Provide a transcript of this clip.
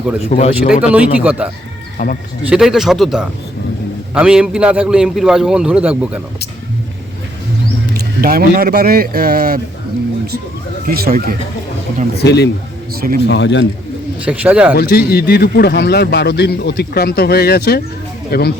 করে দিতে হবে। সেটাই তো নৈতিকতা, সেটাই তো সততা। আমি এমপি না থাকলে এমপির বাসভবন ধরে থাকবো কেন? ডায়মন্ড হারবারে কি সয়কে? সেলিম। সেলিম। শাহজাহান। শেখ শাহজাহান। বলছি, ইডির উপর হামলার 12 দিন অতিক্রান্ত হয়ে গেছে এবং